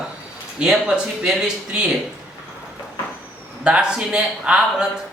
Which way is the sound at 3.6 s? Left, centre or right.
Centre.